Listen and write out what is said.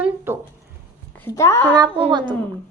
또 그 다음 하나 뽑아두고.